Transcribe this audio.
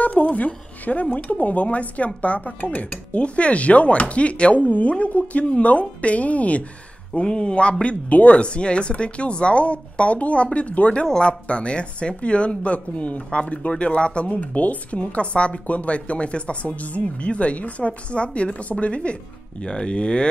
É bom, viu? O cheiro é muito bom. Vamos lá esquentar pra comer. O feijão aqui é o único que não tem um abridor, assim. Aí você tem que usar o tal do abridor de lata, né? Sempre anda com um abridor de lata no bolso, que nunca sabe quando vai ter uma infestação de zumbis aí, você vai precisar dele pra sobreviver. E aí,